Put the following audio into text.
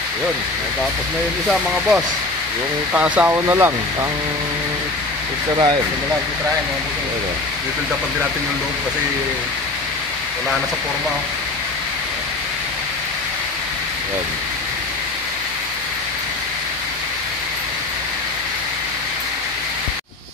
Yun, natapos na yung isa mga boss. Yung kaasawa na lang ang titirahin. Ito na lang, titirahin mga boss. Ayun, oh. Bibuild up din natin yung loob kasi wala na sa forma. Oh. Yan.